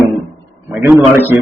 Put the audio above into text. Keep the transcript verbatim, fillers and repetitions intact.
மகிழ்ந்து வாழ செய்ய.